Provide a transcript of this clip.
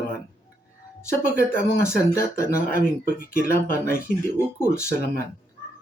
Sapagkat ang mga sandata ng aming pagkikilaban ay hindi ukol sa laman.